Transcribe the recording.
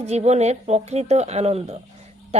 জীবনের প্রকৃত আনন্দ।